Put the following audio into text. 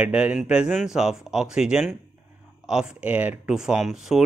In presence of oxygen of air to form